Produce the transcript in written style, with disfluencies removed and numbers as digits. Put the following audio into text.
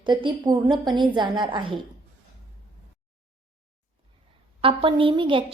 तर ती पूर्णपणे जाणार आहे. आपण नेहमी गॅसच्या